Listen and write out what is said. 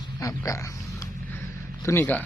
ครับกะ ตัวนี้ก็